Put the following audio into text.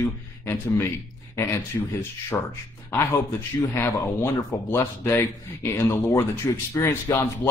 and to me and to His church. I hope that you have a wonderful, blessed day in the Lord, that you experience God's blessing.